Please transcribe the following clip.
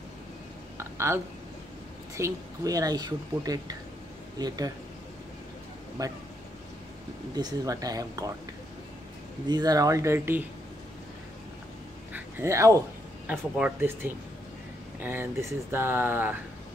I'll think where I should put it later, but this is what I have got. These are all dirty. Oh, I forgot this thing. And this is the